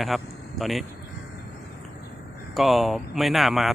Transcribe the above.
นะครับ ตอนนี้ ก็ไม่น่ามา